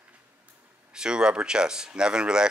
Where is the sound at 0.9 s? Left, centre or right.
Centre.